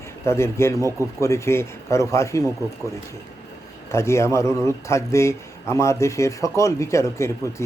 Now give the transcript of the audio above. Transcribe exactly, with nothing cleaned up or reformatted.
তাদের জেল মকুব করেছে, কারো ফাঁসি মকুব করেছে। কাজে আমার অনুরোধ থাকবে আমার দেশের সকল বিচারকের প্রতি।